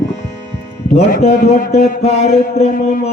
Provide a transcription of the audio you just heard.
ದೊಡ್ಡ ದೊಡ್ಡ ಕಾರ್ಯಕ್ರಮ.